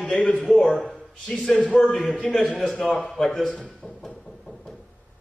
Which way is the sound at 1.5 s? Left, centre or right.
Left.